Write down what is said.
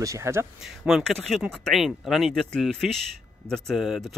شي حاجة. المهم لقيت الخيوط مقطعين، راني درت ال fiche، درت.